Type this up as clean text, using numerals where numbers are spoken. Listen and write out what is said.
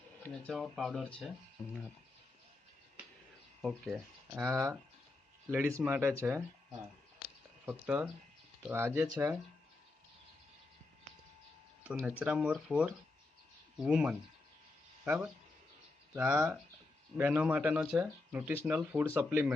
Natural powder છે. Okay, આ ladies માટે છે. હા. ફક્ત. તો આજે છે તો નેચરામોર ફોર વુમન, બરાબર? તો આ બહેનો માટેનો છે, nutritional food supplement.